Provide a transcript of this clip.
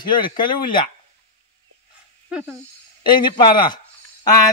എടുക്കലുമില്ല. ഇനി പറ.